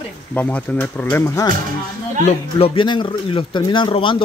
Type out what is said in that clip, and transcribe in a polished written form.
Vamos a tener problemas. Ah, los vienen y los terminan robando.